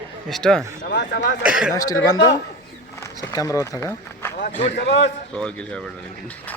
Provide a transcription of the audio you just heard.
ಇಷ್ಟ. ನೆಕ್ಸ್ಟ್ ಇಲ್ಲಿ ಬಂದು ಸ್ವಲ್ಪ ಕ್ಯಾಮ್ರಾ ಹೊತ್ತಾಗ. ರೋಲ್ ಗಿಲ್ ಹೇಳ್ಬೇಡ.